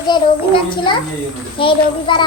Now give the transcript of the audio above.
যে রবিবার ছিল, সেই রবিবার।